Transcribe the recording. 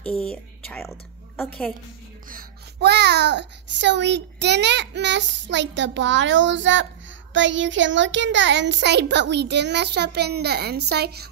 a child. Okay. Well, so we didn't mess like the bottles up, but you can look in the inside, but we did mess up in the inside.